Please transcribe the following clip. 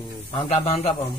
Mantap, mantap, Om.